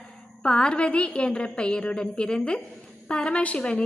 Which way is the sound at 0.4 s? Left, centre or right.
Centre.